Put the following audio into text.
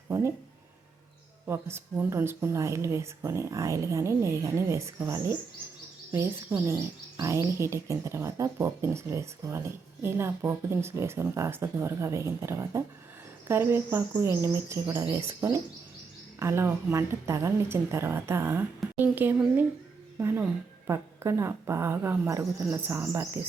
ఒక స్పూన్ 2 స్పూన్లు ఆయిల్ వేసుకొని, ఆయిల్ కానీ నెయ్యి కానీ వేసుకోవాలి. వేసుకొని ఆయిల్ హీట్ ఎక్కిన తర్వాత పోపు దినుసులు వేసుకోవాలి. ఇలా పోపు దినుసులు వేసుకొని కాస్త దూరగా వేగిన తర్వాత కరివేపాకు, ఎండుమిర్చి కూడా వేసుకొని అలా ఒక మంట తగలనిచ్చిన తర్వాత ఇంకేముంది, మనం పక్కన బాగా మరుగుతున్న సాంబార్.